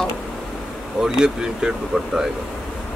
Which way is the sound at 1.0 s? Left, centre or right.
Centre.